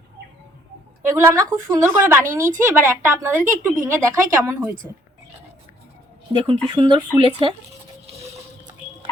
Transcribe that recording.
এগুলো আমরা খুব সুন্দর করে বানিয়ে নিয়েছি। এবার একটা আপনাদেরকে একটু ভেঙে দেখাই কেমন হয়েছে। দেখুন কি সুন্দর ফুলেছে।